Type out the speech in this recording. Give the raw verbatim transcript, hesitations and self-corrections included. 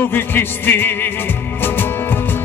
Vichisti.